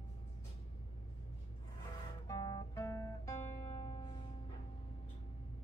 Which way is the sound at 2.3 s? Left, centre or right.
Centre.